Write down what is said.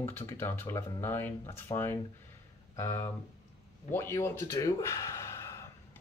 Took it down to 11.9, that's fine. What you want to do,